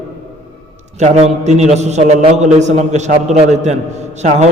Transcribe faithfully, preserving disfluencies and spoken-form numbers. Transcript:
কারণ তিনি রসুল সাল্লাল্লাহু আলাইহি সাল্লামকে সান্ত্বনা দিতেন, সাহস।